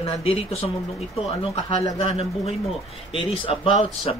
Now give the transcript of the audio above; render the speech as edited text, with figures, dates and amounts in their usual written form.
Nandirito sa mundong ito, anong kahalagahan ng buhay mo? It is about sa